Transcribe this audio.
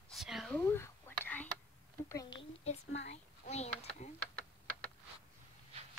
So, what I'm bringing is my lantern.